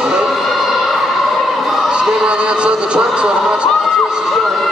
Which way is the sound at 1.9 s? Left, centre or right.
Centre.